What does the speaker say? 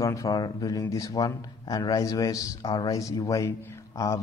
Gone for building this one, and RiseOS or RiseUI are